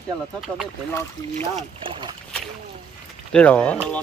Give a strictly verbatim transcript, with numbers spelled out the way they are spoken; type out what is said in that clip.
Thế là thắt cho để lo gì nhá. Thế rồi.